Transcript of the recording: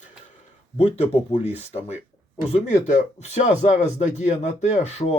Будьте популістами. Розумієте, вся зараз надія на те, що